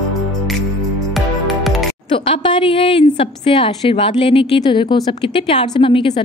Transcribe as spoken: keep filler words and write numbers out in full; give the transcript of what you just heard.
तो अब बारी है इन सबसे आशीर्वाद लेने की। तो देखो सब कितने प्यार से मम्मी के सर।